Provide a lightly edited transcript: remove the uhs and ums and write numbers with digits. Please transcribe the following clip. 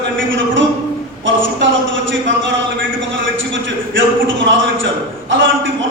నింపినప్పుడు వాళ్ళ చుట్టాలంతా వచ్చి బంగారాలు, వెండి బంగారాలు ఇచ్చి కొంచెం యోబు కుటుంబం ఆదరించారు. అలాంటి.